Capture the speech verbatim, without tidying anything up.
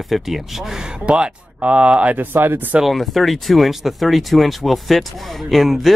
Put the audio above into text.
fifty inch. But uh, I decided to settle on the thirty-two inch. The thirty-two inch will fit in this.